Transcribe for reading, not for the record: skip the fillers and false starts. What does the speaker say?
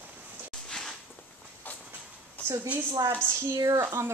So these labs here on the